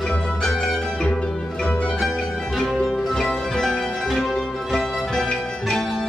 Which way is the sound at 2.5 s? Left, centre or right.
Centre.